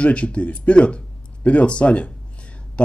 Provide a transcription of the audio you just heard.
G4. Вперед! Вперед, Саня!